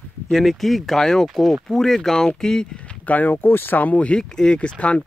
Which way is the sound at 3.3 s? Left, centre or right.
Left.